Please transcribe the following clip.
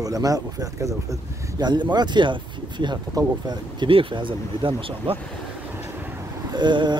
العلماء وفئه كذا وفئه، يعني الإمارات فيها تطور كبير في هذا الميدان ما شاء الله.